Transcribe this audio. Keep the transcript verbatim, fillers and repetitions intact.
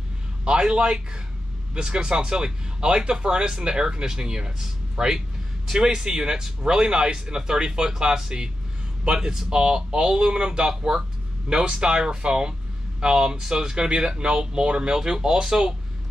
I like, this is gonna sound silly, I like the furnace and the air conditioning units, right? Two A C units, really nice in a thirty foot Class C, but it's uh, all aluminum ductwork, no styrofoam. Um, so there's gonna be no mold or mildew. Also,